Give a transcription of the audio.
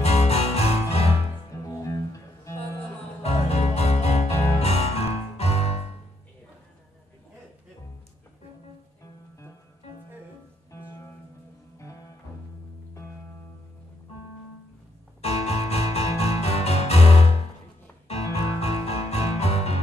(no speech)